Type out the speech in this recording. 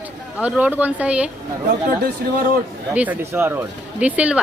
और रोड कौन सा है ये? Doctor D Silva road. Doctor D'Silva road. D'Silva.